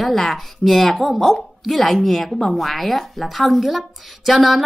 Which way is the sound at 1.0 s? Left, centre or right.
Centre.